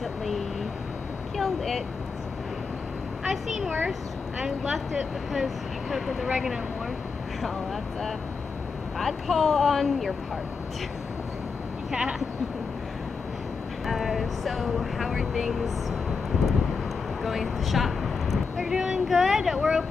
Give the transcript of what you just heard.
Killed it. I've seen worse. I left it because you cooked with oregano more. Oh, that's a bad call on your part. Yeah. So how are things going at the shop? They're doing good. We're open.